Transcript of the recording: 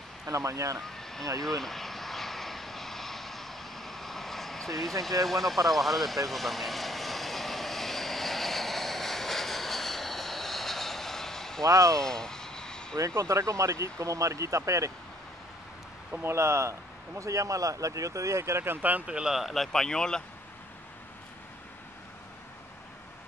En la mañana, en ayuno. Sí, dicen que es bueno para bajar de peso también. Wow. Voy a encontrar como Marguita Pérez. Como la, ¿cómo se llama la que yo te dije que era cantante, la española?